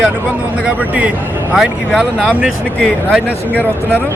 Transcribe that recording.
అనుబంధం ఉంది కాబట్టి ఆయనకి వేళ నామినేషన్కి రాజ్నాథ్ సింగ్ గారు వస్తున్నారు.